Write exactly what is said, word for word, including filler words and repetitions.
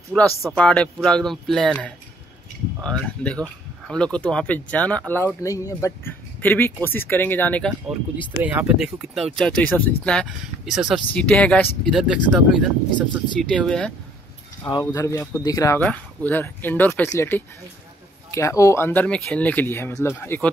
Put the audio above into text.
पूरा सपाट है, पूरा एकदम प्लेन है। और देखो हम लोग को तो वहाँ पे जाना अलाउड नहीं है, बट फिर भी कोशिश करेंगे जाने का। और कुछ इस तरह यहाँ पे देखो कितना ऊंचा ऊंचा ये सब जितना है, ये सब सब सीटें हैं गाइस। इधर देख सकते हो आप लोग, इधर ये सब सब सीटें हुए हैं। और उधर भी आपको दिख रहा होगा, उधर इंडोर फैसिलिटी क्या है, वो अंदर में खेलने के लिए है, मतलब एक।